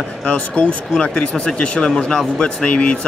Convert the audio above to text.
Z kousků, na který jsme se těšili možná vůbec nejvíc.